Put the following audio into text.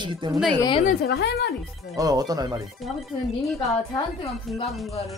때문에. 근데 얘는 제가 할 말이 있어요. 어떤 할 말이? 아무튼 밍이가 저한테만 붕가붕가를.